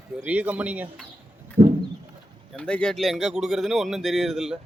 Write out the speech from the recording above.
பெரிய கம்பெனிங்க. எந்த கேட்டில் எங்கே கொடுக்குறதுன்னு ஒன்றும் தெரியறதில்ல.